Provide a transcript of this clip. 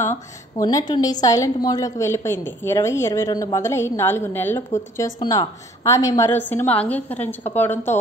ఉన్నట్టుండి సైలెంట్ మోడ్లోకి వెళ్ళిపోయింది. 2022 మొదలై 4 నెలలు పూర్తి చేసుకున్న ఆమె మరో సినిమా అంగీకరించకపోవడంతో.